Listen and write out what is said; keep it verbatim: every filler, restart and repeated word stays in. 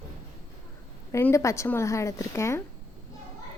ரெண்டு பச்சை மிளகா எடுத்திருக்கேன்.